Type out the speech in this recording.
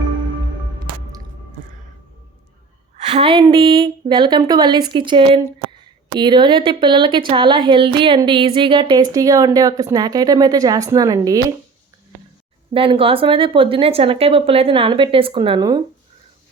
Hi అండి, welcome to Valli's kitchen. ఈరోజైతే పిల్లలకి చాలా హెల్దీ అండ్ ఈజీగా టేస్టీగా ఉండే ఒక స్నాక్ ఐటమ్ అయితే చేస్తున్నానండి. దానికోసం అయితే పొద్దున్నే శనక్కాయ పప్పులు అయితే నానబెట్టేసుకున్నాను.